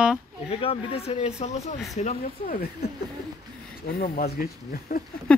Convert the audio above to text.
Efekan bir de sen el sallasana, bir selam yapsana be. Ondan vazgeçmiyor.